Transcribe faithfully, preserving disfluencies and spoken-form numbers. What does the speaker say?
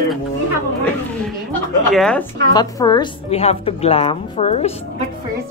We have a morning meeting. Yes, but first, we have to glam first. But first,